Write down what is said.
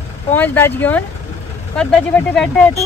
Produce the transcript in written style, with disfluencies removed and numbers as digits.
5 बज गए। कत बजे बटे बैठे है तू?